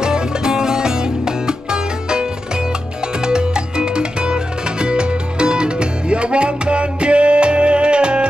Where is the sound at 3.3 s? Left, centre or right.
Right.